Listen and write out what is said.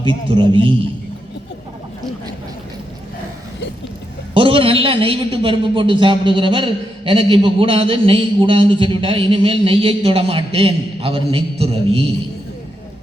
துறவி. ஒருவர் நல்லா நெய் விட்டு பருப்பு போட்டு சாப்பிடுகிறவர், எனக்கு இப்போ கூடாது நெய் கூடாதுன்னு சொல்லிவிட்டார், இனிமேல் நெய்யை தொட மாட்டேன், அவர் நெய்த்துறவி.